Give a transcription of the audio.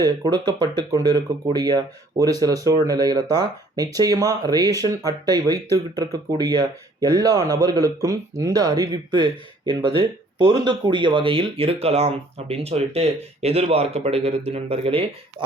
கொடுக்கப்பட்டு கொண்டிருக்கக்கூடிய ஒரு சில சூழ்நிலையில தான் நிச்சயமா ரேஷன் அட்டை வைத்துக்கிட்டு இருக்கக்கூடிய எல்லா நபர்களுக்கும் இந்த அறிவிப்பு என்பது பொருந்தக்கூடிய வகையில் இருக்கலாம் அப்படின்னு சொல்லிட்டு எதிர்பார்க்கப்படுகிறது நண்பர்களே.